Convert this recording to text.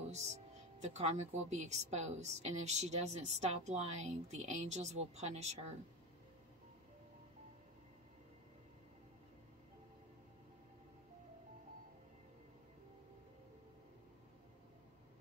The karmic will be exposed, and if she doesn't stop lying, the angels will punish her.